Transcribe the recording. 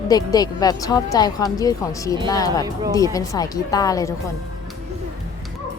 เด็กๆ แบบชอบใจความยืดของชีสมากแบบดีดเป็นสายกีตาร์เลยทุกคน